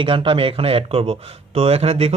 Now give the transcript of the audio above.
গানটা আমি এখানে অ্যাড করব। তো এখানে দেখুন।